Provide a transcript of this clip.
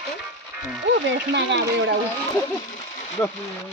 ऊ भेट्न गएको एउटा।